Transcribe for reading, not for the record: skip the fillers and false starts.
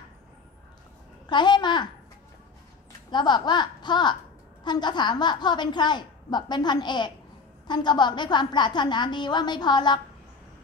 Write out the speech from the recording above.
ใครให้มา เราบอกว่าพ่อ ท่านก็ถามว่าพ่อเป็นใคร บอกเป็นพันเอก ท่านก็บอกด้วยความปรารถนาดีว่าไม่พอหรอก